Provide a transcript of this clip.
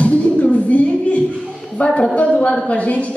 Inclusive, vai para todo lado com a gente.